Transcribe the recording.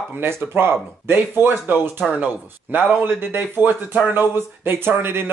them. That's the problem. They forced those turnovers. Not only did they force the turnovers, they turned it into